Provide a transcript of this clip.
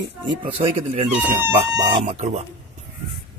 നീ പ്രസവിക്കത്തില്ല 2 ദിവസം. വാ വാ മക്കൾ വാ.